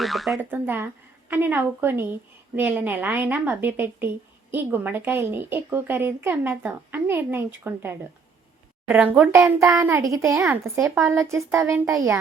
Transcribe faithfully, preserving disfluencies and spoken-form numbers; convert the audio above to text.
గుడ్డు పెడుతుందా అని నవ్వుకొని వీళ్ళని ఎలా అయినా మభ్యపెట్టి ఈ గుమ్మడికాయల్ని ఎక్కువ ఖరీదుకి అమ్మేద్దాం అని నిర్ణయించుకుంటాడు. రంగుంటే ఎంత అని అడిగితే అంతసేపు ఆలోచిస్తావేంటయ్యా?